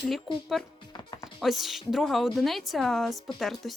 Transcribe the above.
Лі Купер. Ось друга одиниця з потертостю.